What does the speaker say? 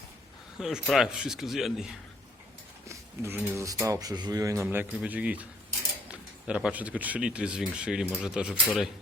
No już prawie wszystko zjedli. Dużo nie zostało, przeżują i na mleko i będzie git. Teraz patrzę, tylko 3 litry zwiększyli, może to, że wczoraj.